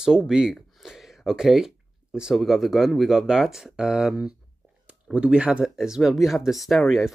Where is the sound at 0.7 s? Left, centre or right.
Centre.